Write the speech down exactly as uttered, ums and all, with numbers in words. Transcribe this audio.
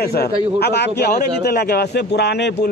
Sir. अब आपकी और एक इत्तला के वास्ते पुराने पुल।